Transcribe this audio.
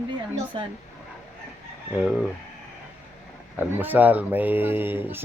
Almusal. Oo. Almusal, may.